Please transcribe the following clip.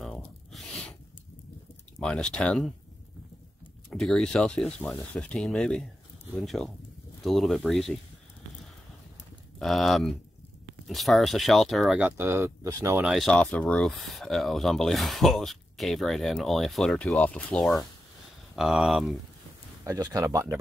Minus 10 degrees Celsius, minus 15 maybe, wind chill. It's a little bit breezy. As far as the shelter, I got the snow and ice off the roof. It was unbelievable. It was caved right in, only a foot or two off the floor. I just kind of buttoned